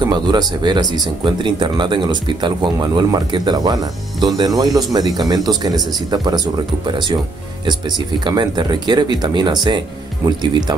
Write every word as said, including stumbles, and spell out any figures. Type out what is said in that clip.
Quemaduras severas y se encuentra internada en el Hospital Juan Manuel Márquez de La Habana, donde no hay los medicamentos que necesita para su recuperación. Específicamente requiere vitamina C, multivitamina.